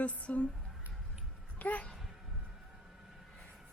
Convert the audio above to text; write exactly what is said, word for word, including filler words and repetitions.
Gel.